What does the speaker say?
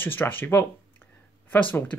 Your strategy? Well, first of all,